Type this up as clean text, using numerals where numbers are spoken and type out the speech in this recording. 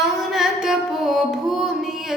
ಜ್ಞಾನ ತಪೋ ಭೂಮಿಯ.